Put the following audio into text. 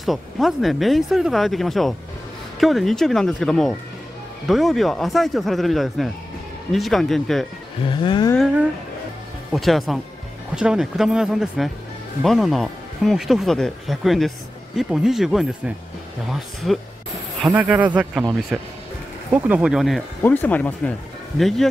とまずね、メインストリートから歩いていきましょう。今日で日曜日なんですけども、土曜日は朝市をされてるみたいですね。2時間限定。へえ。お茶屋さん。こちらはね、果物屋さんですね。バナナ、この一房で100円です。1本25円ですね。安っ。花柄雑貨のお店。奥の方にはね、お店もありますね。ネギ焼